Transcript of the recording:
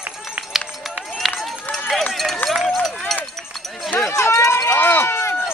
Thank you. Oh.